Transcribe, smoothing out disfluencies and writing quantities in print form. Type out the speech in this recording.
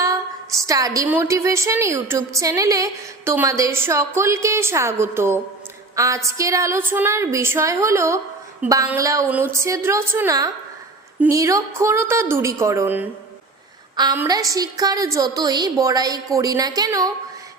Study motivation YouTube চ্যানেলে তোমাদের সকলকে স্বাগত। আজকের আলোচনার বিষয় হল বাংলা অনুচ্ছেদ রচনা, নিরক্ষরতা দূরীকরণ। আমরা শিক্ষার যতই বড়াই করি না কেন,